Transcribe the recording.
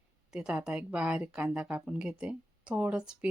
तिथं आता एक बारीक कांदा कापून घेते. थोडंच.